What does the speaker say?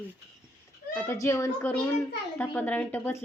आता जेवण करून 10-15 मिनटं बसले.